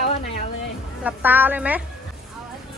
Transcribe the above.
เอาอันไหนเอาเลย หลับตาเลยไหม